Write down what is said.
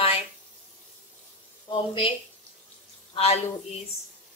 My Bombay aloo is